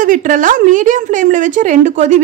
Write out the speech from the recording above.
விட்டுறலாம். மீடியம் ஃப்ளேமில் வச்சு 2 கொதி.